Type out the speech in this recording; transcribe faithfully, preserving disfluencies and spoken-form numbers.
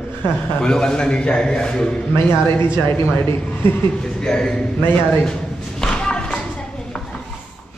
बोलो करना नीचे आईडी आती होगी। नहीं आ रही नीचे आईडी माईडी। इसकी आईडी नहीं आ रही।